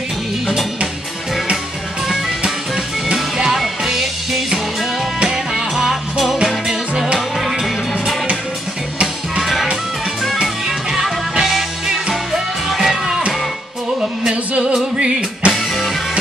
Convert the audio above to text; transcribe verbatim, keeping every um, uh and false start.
You got a bad case of love and a heart full of misery. You got a bad case of love and a heart full of misery.